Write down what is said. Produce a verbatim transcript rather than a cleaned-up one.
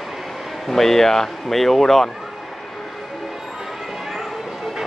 Mì mì udon.